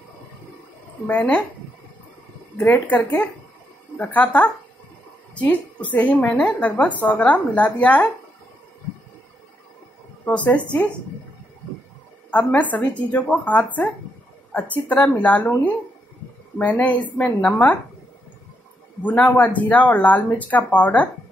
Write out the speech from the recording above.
मैंने ग्रेट करके रखा था चीज़, उसे ही मैंने लगभग 100 ग्राम मिला दिया है प्रोसेस चीज़। अब मैं सभी चीज़ों को हाथ से अच्छी तरह मिला लूँगी। मैंने इसमें नमक, भुना हुआ जीरा और लाल मिर्च का पाउडर।